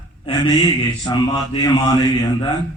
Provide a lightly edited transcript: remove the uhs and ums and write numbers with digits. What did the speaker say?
Emeği geçen maddi manevi yönden.